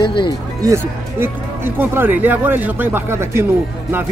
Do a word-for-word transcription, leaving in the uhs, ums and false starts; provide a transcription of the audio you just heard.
Isso, e encontraram ele. E agora ele já está embarcado aqui no navio.